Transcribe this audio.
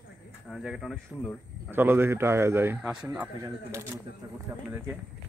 জায়গাটা অনেক সুন্দর। চলো দেখি একটু আগে যাই। আসেন, আপনাকে আমি একটু দেখানোর চেষ্টা করছি আপনাদেরকে।